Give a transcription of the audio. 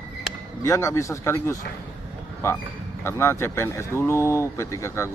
Dia nggak bisa sekaligus, Pak, karena CPNS dulu, P3K.